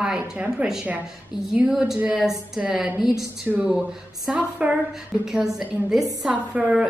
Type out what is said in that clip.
Temperature, you just need to suffer, because in this suffer.